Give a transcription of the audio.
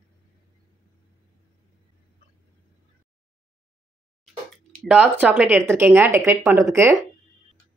Dark chocolate எடுத்திருக்கேங்க decorate பண்ணுறதுக்கு.